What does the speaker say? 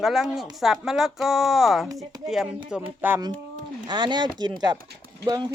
กำลังสับมะละกอสิเตรียมส้มตำ แนวกินกับเบิ้ง